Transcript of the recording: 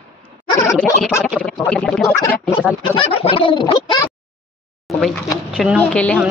भाई चुन्नू के लिए हमने।